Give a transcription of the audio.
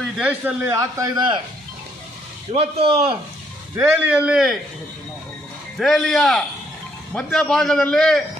ಈ ದೇಶದಲ್ಲಿ ಆಗ್ತಾ ಇದೆ. ಇವತ್ತು ದೆಹಲಿಯ ಮಧ್ಯಭಾಗದಲ್ಲಿ.